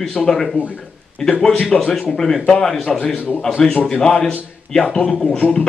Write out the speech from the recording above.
Da República. E depois indo às leis complementares, às leis ordinárias e a todo o conjunto.